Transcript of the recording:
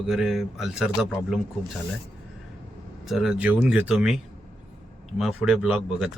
वगैरे अल्सरचा प्रॉब्लेम खूप झाला आहे. तर जेवून घेतो मी, मग पुढे ब्लॉग बघत.